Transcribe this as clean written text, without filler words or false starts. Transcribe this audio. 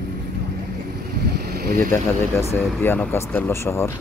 ওই যে দেখা যাইতেছে দিয়ানো কাস্তেল্লো শহর।